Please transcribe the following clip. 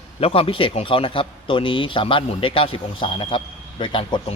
แล้วความพิเศษของเขานะครับ ตัวนี้สามารถหมุนได้ 90 องศานะครับ โดยการกดตรง